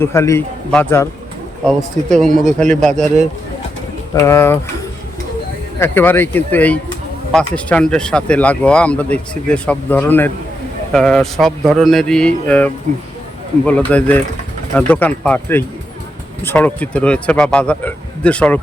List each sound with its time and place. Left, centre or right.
0.0 s a man's voice: centre
2.0 s speech: centre
4.1 s a man's voice: centre
5.8 s a man's voice: centre